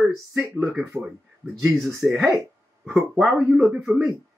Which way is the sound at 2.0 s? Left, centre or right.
Centre.